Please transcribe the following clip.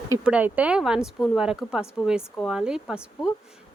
ఇప్పుడైతే 1 స్పూన్ వరకు పసుపు వేసుకోవాలి. పసుపు.